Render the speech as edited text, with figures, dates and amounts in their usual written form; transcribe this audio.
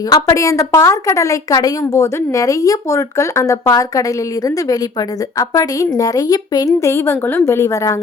அப்படி அந்த பாற்கடலை கடையும் போது நிறைய பொருட்கள் அந்த பாற்கடலில் இருந்து வெளிப்படுது. அப்படி நிறைய பெண் தெய்வங்களும் வெளிவராங்க.